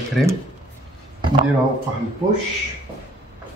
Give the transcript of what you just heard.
كريم نديروها في واحد ال poche.